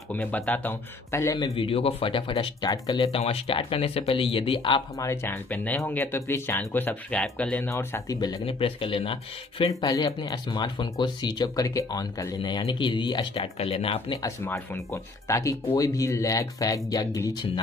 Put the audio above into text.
आपको मैं बताता हूँ। पहले मैं वीडियो को फटाफट स्टार्ट कर लेता हूँ। स्टार्ट करने से पहले यदि आप हमारे चैनल पर नए होंगे तो प्लीज़ चैनल को सब्सक्राइब कर लेना और साथ ही bell icon press कर लेना। फिर पहले अपने स्मार्टफोन को स्विच ऑफ करके ऑन कर लेना, यानी कि री स्टार्ट कर लेना अपने स्मार्टफोन को, ताकि कोई भी लैग फैग या ग्लिच ना।